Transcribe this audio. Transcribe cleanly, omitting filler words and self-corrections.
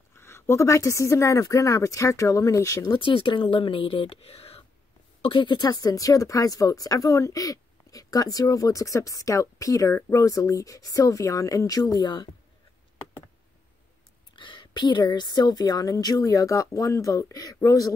Welcome back to Season 9 of Grand Albert's Character Elimination. Let's see who's getting eliminated. Okay, contestants, here are the prize votes. Everyone got 0 votes except Scout, Peter, Rosalie, Sylveon, and Julia. Peter, Sylveon, and Julia got 1 vote. Rosalie